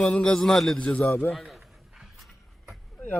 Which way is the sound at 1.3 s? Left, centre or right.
Centre.